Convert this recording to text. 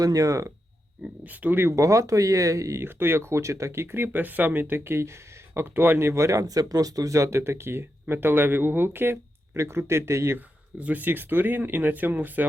Столів багато є, і хто як хоче, так і кріпе. Самий такий актуальний варіант — це просто взяти такі металеві уголки, прикрутити їх з усіх сторін, і на цьому все.